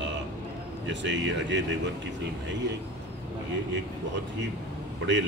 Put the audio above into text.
जैसे ये अजय देवगन की फिल्म है, ये एक बहुत ही बड़े।